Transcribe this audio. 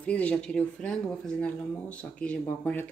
Freezer, já tirei o frango, vou fazer na hora do almoço. Aqui o balcão já tá.